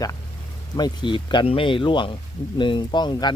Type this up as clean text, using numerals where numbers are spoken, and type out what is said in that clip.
จะ ไม่ถีบกันไม่ร่วงหนึ่งป้องกัน